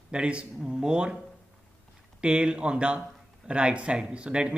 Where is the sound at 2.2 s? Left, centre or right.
Centre.